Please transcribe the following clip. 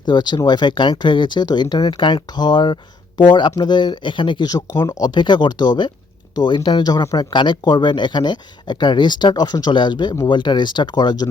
দেখতে পাচ্ছেন wifi connect হয়ে গেছে। তো ইন্টারনেট কানেক্ট হওয়ার পর আপনাদের এখানে কিছুক্ষণ অপেক্ষা করতে হবে। তো ইন্টারনেট যখন আপনারা কানেক্ট করবেন, এখানে একটা রিস্টার্ট অপশন চলে আসবে মোবাইলটা রিস্টার্ট করার জন্য।